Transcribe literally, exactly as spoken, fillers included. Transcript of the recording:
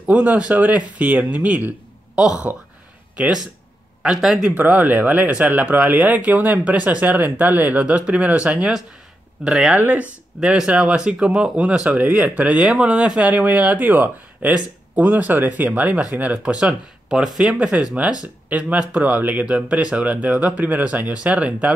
uno sobre cien mil. Ojo, que es altamente improbable, ¿vale? O sea, la probabilidad de que una empresa sea rentable en los dos primeros años reales debe ser algo así como uno sobre diez. Pero llevémoslo a un escenario muy negativo. Es uno sobre cien, ¿vale? Imaginaros, pues son por cien veces más, es más probable que tu empresa durante los dos primeros años sea rentable.